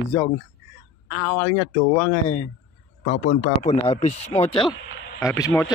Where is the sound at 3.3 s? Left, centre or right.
Left.